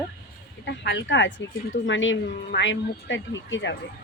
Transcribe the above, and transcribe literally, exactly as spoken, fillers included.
এটা হালকা আছে, কিন্তু মানে মায়ের মুখটা ঢেকে যাবে।